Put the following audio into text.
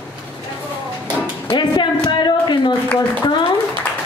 Este amparo que nos costó.